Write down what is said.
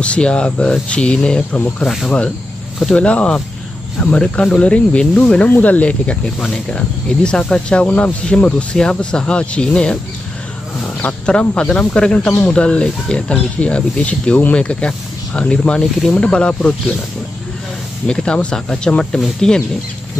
රුසියාව, චීනය ප්‍රමුඛ රටවල් එකතු වෙලා ඇමරිකානු ඩොලරෙන් වෙන් වූ වෙනම මුදල් ඒකකයක් නිර්මාණය කරන්න. එදී සාකච්ඡා වුණා විශේෂයෙන්ම රුසියාව සහ චීනය රත්තරන් පදනම් කරගෙන තම මුදල් ඒකකය නැත්නම් විදේශ ගෙවුම් ඒකකයක් නිර්මාණය කිරීමට බලාපොරොත්තු වෙනවා කියලා. මේක තාම සාකච්ඡා මට්ටමේ තියෙන්නේ.